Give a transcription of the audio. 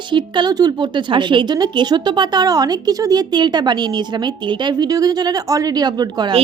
শীতকালেও চুল পড়তে ছাড়ে। সেই জন্য কেশত্ব পাতা আরো অনেক কিছু দিয়ে তেলটা বানিয়ে নিয়েছিলাম। এই তেলটার ভিডিও কিন্তু চ্যানেলে অলরেডি আপলোড করা।